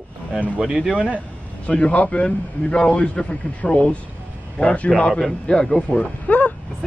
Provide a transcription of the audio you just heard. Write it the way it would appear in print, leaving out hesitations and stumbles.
And what do you do in it? So you hop in, and you've got all these different controls. Why don't you hop in? Yeah, go for it.